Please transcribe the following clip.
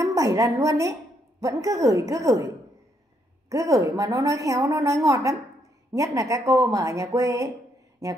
5-7 lần luôn ấy, vẫn cứ gửi, cứ gửi, cứ gửi mà nó nói khéo, nó nói ngọt lắm. Nhất là các cô mà ở nhà quê ấy. Nhà